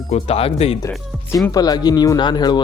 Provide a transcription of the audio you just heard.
ಗೊತ್ತಾಗದೇ ಇದ್ದರೆ ಸಿಂಪಲ್ ಆಗಿ ನೀವು ನಾನು ಹೇಳುವ.